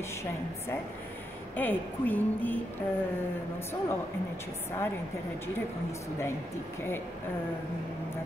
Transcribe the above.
Scienze e quindi non solo è necessario interagire con gli studenti che